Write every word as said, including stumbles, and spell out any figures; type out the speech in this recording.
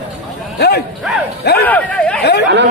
అనంత.